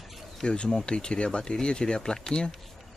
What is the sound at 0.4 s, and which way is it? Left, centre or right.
Speech, left.